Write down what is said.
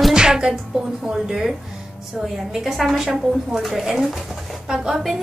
Ano siya agad phone holder. So, ayan. May kasama siyang phone holder. And pag open